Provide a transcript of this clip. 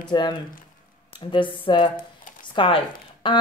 this sky.